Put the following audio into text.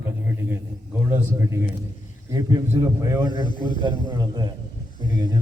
పెద్ద మీటింగ్ అయింది, గౌడాస్ మీటింగ్ అయింది, ఏపీఎంసీలో 500 కూలి కార్మికులు అంతా మీటింగ్ అయింది.